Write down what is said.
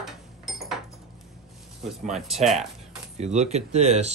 with my tap. If you look at this,